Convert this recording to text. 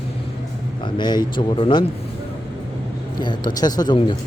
그다음에 이쪽으로는 또 채소 종류.